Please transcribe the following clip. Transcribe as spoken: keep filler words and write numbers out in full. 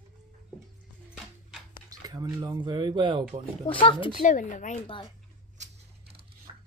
It's coming along very well, Bonnie Bananas. What's after blue in the rainbow?